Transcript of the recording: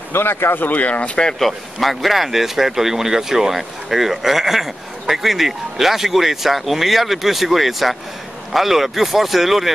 Non a caso lui era un esperto, ma un grande esperto di comunicazione, e quindi la sicurezza, un miliardo in più in sicurezza, allora più forze dell'ordine.